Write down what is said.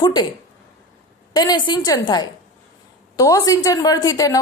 ફૂટે, તેને સિંચન થાય, તો સિંચન બળથી તે.